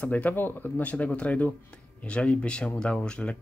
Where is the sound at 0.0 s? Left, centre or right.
Left.